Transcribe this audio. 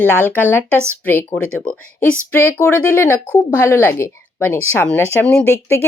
লাল কালারটা স্প্রে করে দেবো। এই স্প্রে করে দিলে না খুব ভালো লাগে, মানে সামনাসামনি দেখতে।